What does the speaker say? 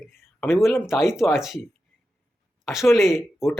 আমি বললাম, তাই তো আছি। আসলে ওটা।